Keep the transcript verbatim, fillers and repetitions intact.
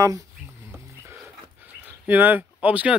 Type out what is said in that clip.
Um, you know, I was going to